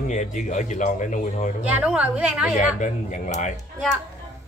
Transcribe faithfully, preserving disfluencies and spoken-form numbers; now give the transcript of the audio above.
Như em chỉ gửi chị Loan để nuôi thôi đúng không? Dạ đúng rồi, ủy ban nói vậy đó. Bây giờ em đến nhận lại. Dạ.